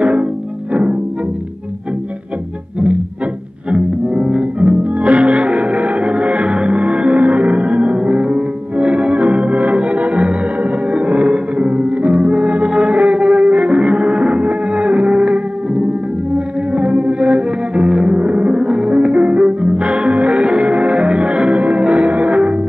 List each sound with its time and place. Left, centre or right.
0.0 s music: right
3.7 s music: right
12.1 s music: centre
12.4 s music: right